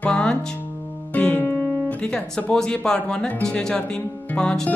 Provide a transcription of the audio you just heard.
5 3, ठीक है। सपोज ये पार्ट 1 है, 6 4 3 5 2।